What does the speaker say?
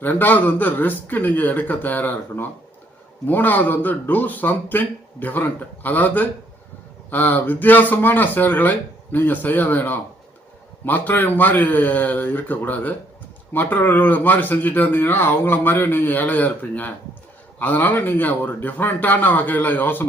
ரெண்டாவது வந்து ரிஸ்க் நீங்கள் எடுக்க தயாராக இருக்கணும். மூணாவது வந்து do something different, அதாவது வித்தியாசமான செயல்களை நீங்கள் செய்ய வேணும். மற்றவங்க மாதிரி இருக்கக்கூடாது. மற்றவர்கள் மாதிரி செஞ்சுட்டே இருந்தீங்கன்னா அவங்கள மாதிரியே நீங்கள் ஏழையாக இருப்பீங்க. அதனால் நீங்கள் ஒரு டிஃப்ரெண்ட்டான வகையில் யோசனை.